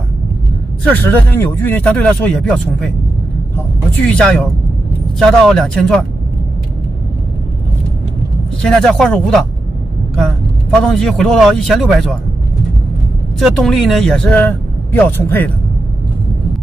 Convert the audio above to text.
这时的这个扭矩呢，相对来说也比较充沛。好，我继续加油，加到2000转。现在在换速5档，看发动机回落到1600转，这动力呢也是比较充沛的。